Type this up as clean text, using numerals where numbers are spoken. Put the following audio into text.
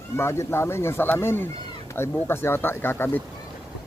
Budget namin yung salamin ay bukas yata ikakabit.